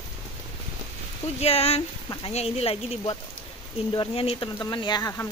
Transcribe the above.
Hujan, makanya ini lagi dibuat indoornya nih teman-teman ya.